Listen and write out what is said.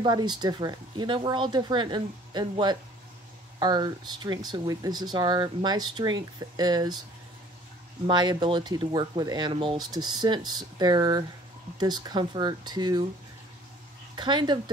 Everybody's different. You know, we're all different in what our strengths and weaknesses are. My strength is my ability to work with animals, to sense their discomfort, to kind of